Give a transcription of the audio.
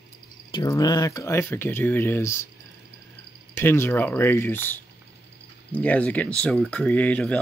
Dermac, I forget who it is. Pins are outrageous. You guys are getting so creative.